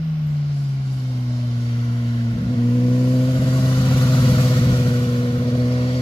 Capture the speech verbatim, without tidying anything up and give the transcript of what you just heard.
(no speech)